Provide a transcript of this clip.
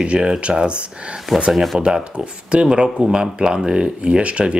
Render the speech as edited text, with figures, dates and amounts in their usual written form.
Przyjdzie czas płacenia podatków. W tym roku mam plany jeszcze